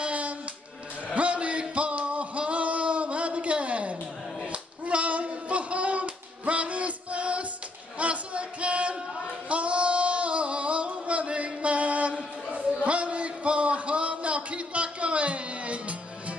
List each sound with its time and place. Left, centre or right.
0.0 s hands: right
1.1 s a sound: right
4.5 s clapping: right
8.0 s music: right
9.5 s singing: right
12.5 s a sound: right